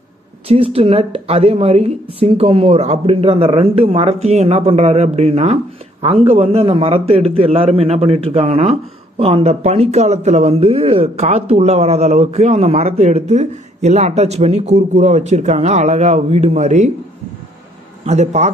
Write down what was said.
Ceased nut அதே மாதிரி சிங்கோமோர் அப்படின்ற அந்த ரெண்டு மரத்தையும் என்ன பண்ணுறாரு அப்படின்னா, அங்கே வந்து அந்த மரத்தை எடுத்து எல்லாருமே என்ன பண்ணிட்டு இருக்காங்கன்னா, அந்த பனிக்காலத்தில் வந்து காற்று உள்ளே வராத அளவுக்கு அந்த மரத்தை எடுத்து எல்லாம் அட்டாச் பண்ணி கூறு கூறாக வச்சுருக்காங்க, அழகாக வீடு மாதிரி. அதை பார்க்க.